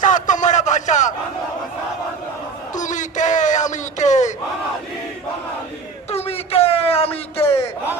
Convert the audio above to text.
তোমার ভাষা, তুমি কে আমি কে, তুমি কে আমি কে।